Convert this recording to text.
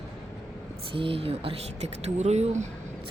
Цією архітектурою.